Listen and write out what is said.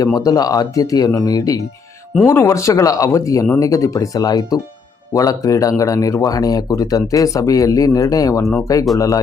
ಮೊದಲ ಆದ್ಯತೆಯನ್ನು ನೀಡಿ 3 ವರ್ಷಗಳ ಅವಧಿಯನ್ನು ನಿಗದಿಪಡಿಸಲಾಯಿತು. ಒಳ ಕ್ರೀಡಾಂಗಣ ನಿರ್ವಹಣೆಯ ಕುರಿತಂತೆ ಸಭೆಯಲ್ಲಿ ನಿರ್ಣಯವನ್ನು ಕೈಗೊಳ್ಳಲಾಯಿತು.